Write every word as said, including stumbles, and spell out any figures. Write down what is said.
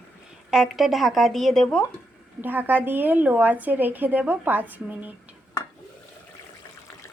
একটা ঢাকা দিয়ে দেব। ঢাকা দিয়ে লো আঁচে রেখে দেব পাঁচ মিনিট।